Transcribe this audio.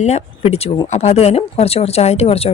പിടിച്ചു പോകും. അപ്പോൾ അത് തന്നെ കുറച്ച് കുറച്ചായിട്ട് കുറച്ച്.